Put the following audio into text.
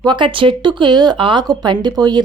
ఒక చెట్టుకు ఆకు పండిపోయి.